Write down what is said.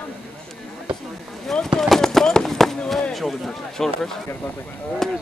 Shoulder first. Shoulder first. Got a Buckley.